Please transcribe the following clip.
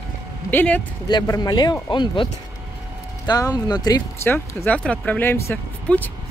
Билет для Бармалео, он вот там внутри. Все, завтра отправляемся в путь.